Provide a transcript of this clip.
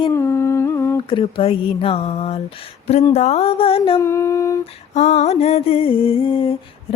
கிருபையினால் பிருந்தாவனம் ஆனது.